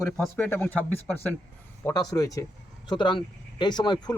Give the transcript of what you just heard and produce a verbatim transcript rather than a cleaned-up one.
করে ফসফেট এবং ছাব্বিশ পার্সেন্ট পটাশ রয়েছে। সুতরাং এই সময় ফুল।